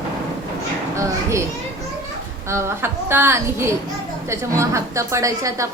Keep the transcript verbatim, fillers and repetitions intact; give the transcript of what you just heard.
अं, हे अं, हप्ता आणि हे, त्याच्यामुळं हप्ता पडायच्या आता.